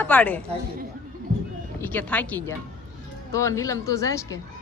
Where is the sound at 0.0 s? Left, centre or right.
Centre.